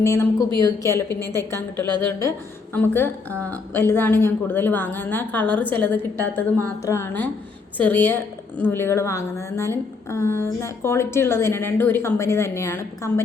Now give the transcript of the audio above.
നമുക്ക് ഉപയോഗിക്കാമല്ലോ, പിന്നെയും തയ്ക്കാൻ കിട്ടുമല്ലോ. അതുകൊണ്ട് നമുക്ക് വലുതാണ് ഞാൻ കൂടുതൽ വാങ്ങുക. എന്നാൽ കളറ് ചിലത് കിട്ടാത്തത് മാത്രമാണ് ചെറിയ നൂലുകൾ വാങ്ങുന്നത്. എന്നാലും ക്വാളിറ്റി ഉള്ളത് തന്നെ, രണ്ടും ഒരു കമ്പനി തന്നെയാണ്. കമ്പനി.